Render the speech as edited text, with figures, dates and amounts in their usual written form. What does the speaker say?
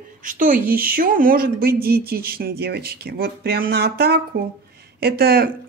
Что еще может быть диетичнее, девочки? Вот прям на атаку. Это.